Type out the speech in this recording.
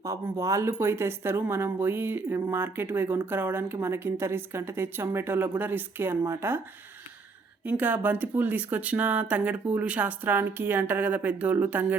పాపం వాళ్ళు పోయి తెస్తారు. మనం పోయి మార్కెట్ పోయి కొనుక్కరావడానికి మనకి ఇంత రిస్క్ అంటే తెచ్చి అమ్మేటోళ్ళకి కూడా రిస్కే అనమాట. ఇంకా బంతి పూలు తీసుకొచ్చిన తంగడి పూలు శాస్త్రానికి అంటారు కదా పెద్దోళ్ళు, తంగడి.